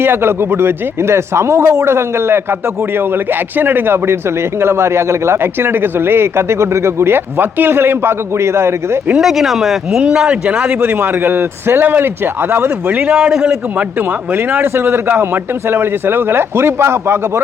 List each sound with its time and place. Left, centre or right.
0.0 s speech: right
3.6 s a man's voice: right
9.1 s speech: centre
10.0 s speech: centre
10.8 s a man's voice: right
12.9 s a man's voice: right
14.3 s a man's voice: right